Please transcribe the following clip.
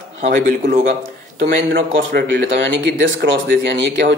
हाँ भाई बिल्कुल होगा। तो मैं इन दोनों क्रॉस प्रोडक्ट ले लेता हूँ, यानी कि this cross this, यानी ये क्या हो